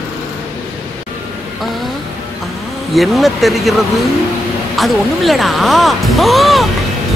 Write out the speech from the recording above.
என்ன தெரிகிறது? அது ஒண்ணுமில்லடா.